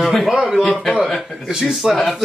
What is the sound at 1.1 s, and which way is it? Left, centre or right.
Speech, centre.